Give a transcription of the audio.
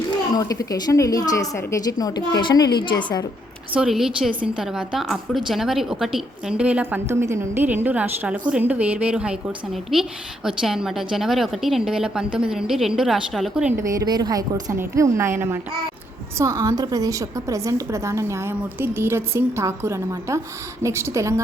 Notification release చేశారు, gazette notification release చేశారు. So release చేసిన తర్వాత అప్పుడు జనవరి 1, 2019 నుండి రెండు రాష్ట్రాలకు రెండు వేర్వేరు హైకోర్ట్స్ అనేటివి వచ్చాయన్నమాట. జనవరి 1, 2019 నుండి రెండు రాష్ట్రాలకు రెండు వేర్వేరు హైకోర్ట్స్ అనేటివి ఉన్నాయన్నమాట. సో ఆంధ్రప్రదేశ్ యొక్క ప్రజెంట్ ప్రధాన న్యాయమూర్తి ధీరజ్ సింగ్ ఠాకూర్ అనమాట. నెక్స్ట్ తెలంగాణ.